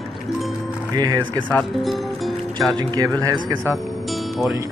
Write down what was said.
ये है इसके साथ चार्जिंग केबल है इसके साथ ऑरेंज।